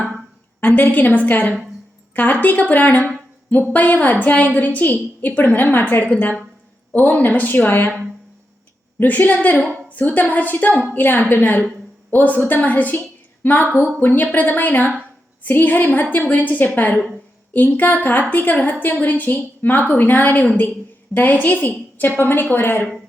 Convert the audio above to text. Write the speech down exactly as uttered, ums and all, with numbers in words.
అందరికీ నమస్కారం. కార్తీక పురాణం ముప్పైవ అధ్యాయం గురించి ఇప్పుడు మనం మాట్లాడుకుందాం. ఓం నమః శివాయ. ఋషులందరూ సూత మహర్షితో ఇలా అంటున్నారు. ఓ సూత మహర్షి, మాకు పుణ్యప్రదమైన శ్రీహరి మహత్యం గురించి చెప్పారు. ఇంకా కార్తీక మహత్యం గురించి మాకు వినాలని ఉంది, దయచేసి చెప్పమని కోరారు.